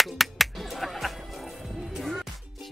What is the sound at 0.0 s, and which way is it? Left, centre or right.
Music, centre.